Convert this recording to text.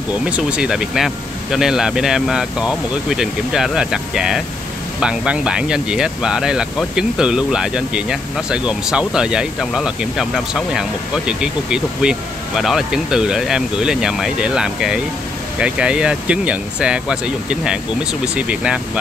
Của Mitsubishi tại Việt Nam. Cho nên là bên em có một cái quy trình kiểm tra rất là chặt chẽ bằng văn bản cho anh chị hết. Và ở đây là có chứng từ lưu lại cho anh chị nhé. Nó sẽ gồm 6 tờ giấy, trong đó là kiểm tra 160 hạng mục có chữ ký của kỹ thuật viên. Và đó là chứng từ để em gửi lên nhà máy để làm cái chứng nhận xe qua sử dụng chính hãng của Mitsubishi Việt Nam. Và